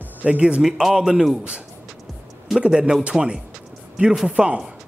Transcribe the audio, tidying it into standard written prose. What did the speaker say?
That gives me all the news. Look at that Note 20. Beautiful phone.